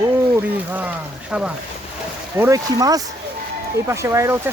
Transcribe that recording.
ওরে বাহ, সাবাস, বড় একটি মাছ। এই পাশে বাইরে হচ্ছে।